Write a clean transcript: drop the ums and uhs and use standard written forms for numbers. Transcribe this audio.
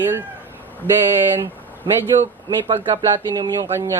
Then, medyo may pagka-platinum yung kanya.